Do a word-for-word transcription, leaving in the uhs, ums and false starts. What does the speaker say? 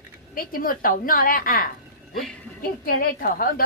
Biết chỉ một tàu nó đấy à, cái cái này thầu hậu.